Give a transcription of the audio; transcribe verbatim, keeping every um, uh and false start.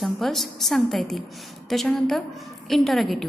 Examples सांगता येतील. त्याच्यानंतर इंटरागेटिव्ह.